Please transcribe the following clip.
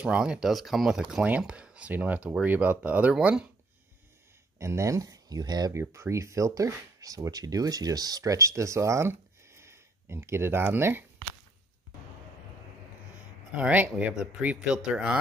Wrong, it does come with a clamp, so you don't have to worry about the other one. And then you have your PreFilter. So what you do is you just stretch this on and get it on there. All right, we have the PreFilter on.